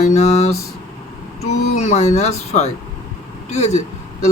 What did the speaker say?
-2 -5, ঠিক আছে?